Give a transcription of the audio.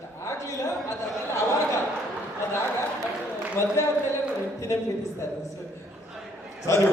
ಆಗ್ಲಿಲ್ಲ. ಅದೆಲ್ಲ ಅವಾಗ, ಅದಾಗ. ಮದುವೆ ಆದ್ಮೇಲೆ ನಾನು ಹೆಂಡ್ತಿನೇ ಪ್ರೀತಿಸ್ತಾ ಇರೋದು ಸರ್. ಸರ್.